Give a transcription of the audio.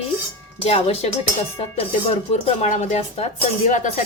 जे आवश्यक घटक असतात तर ते भरपूर प्रमाणामध्ये असतात. संधिवातासाठी.